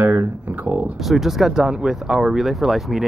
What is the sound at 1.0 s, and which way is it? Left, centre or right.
Speech, centre.